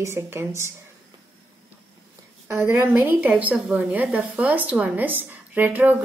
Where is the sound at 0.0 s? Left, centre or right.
Right.